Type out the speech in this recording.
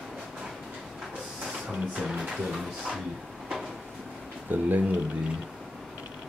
How many centimeter? Let me see. The length will be.